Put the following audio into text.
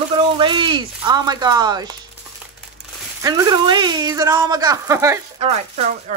Look at all these. Oh my gosh. And look at all these. And oh my gosh. All right. So, all